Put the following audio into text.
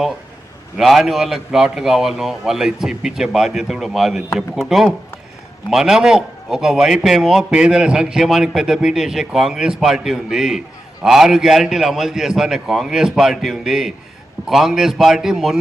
రాని వాళ్ళకి ప్లాట్లు కావాలనో వాళ్ళ ఇప్పించే బాధ్యత కూడా మాదని చెప్పుకుంటూ, మనము ఒకవైపేమో పేదల సంక్షేమానికి పెద్దపీట వేసే కాంగ్రెస్ పార్టీ ఉంది, 6 గ్యారంటీలు అమలు చేస్తానే కాంగ్రెస్ పార్టీ ఉంది. కాంగ్రెస్ పార్టీ మొన్న.